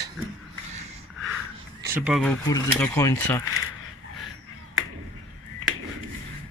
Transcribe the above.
Trzeba go kurde do końca.